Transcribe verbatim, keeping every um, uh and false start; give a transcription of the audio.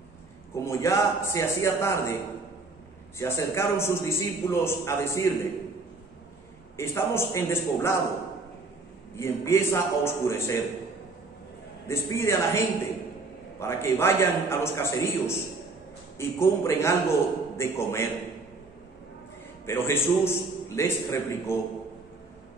Como ya se hacía tarde, se acercaron sus discípulos a decirle: Estamos en despoblado y empieza a oscurecer. Despide a la gente para que vayan a los caseríos y compren algo de comer. Pero Jesús les replicó: